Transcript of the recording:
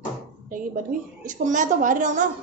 टैंकी भर गई। इसको मैं तो भर रहा हूँ ना।